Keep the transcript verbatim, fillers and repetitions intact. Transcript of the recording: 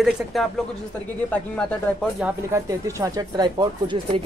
देख सकते हैं आप लोग कुछ इस तरीके की पैकिंग में आता है ट्राइपॉड। यहाँ पे लिखा है तैंतीस छाछठ ट्राइपॉड, कुछ इस तरीके।